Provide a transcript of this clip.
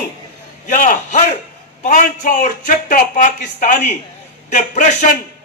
या हर पांचवा और छठा पाकिस्तानी डिप्रेशन।